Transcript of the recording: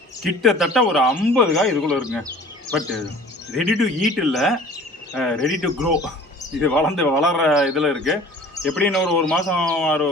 கிட்டத்தட்ட ஒரு 50 காய் இதுக்குள்ளே இருக்குங்க. But ready to eat இல்லை, ready to grow. இது வளர்ற இதில் இருக்குது. எப்படி இன்னும் ஒரு மாதம்.